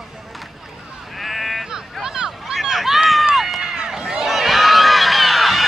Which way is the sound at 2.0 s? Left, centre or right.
Right.